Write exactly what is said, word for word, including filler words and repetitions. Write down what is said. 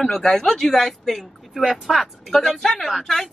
Know, guys. What do you guys think? If you were fat, because I'm trying to, I'm trying.